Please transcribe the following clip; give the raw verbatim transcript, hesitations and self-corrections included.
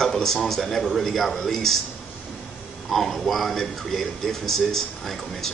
Couple of songs that never really got released. I don't know why, maybe creative differences. I ain't gonna mention.